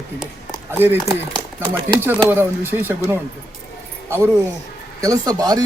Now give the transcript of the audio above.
ಅದೇ ರೀತಿ ನಮ್ಮ ಟೀಚರ್ ಅವರ ಒಂದು ವಿಶೇಷ ಗುಣ ಉಂಟು. ಅವರು ಕೆಲಸ ಭಾರಿ.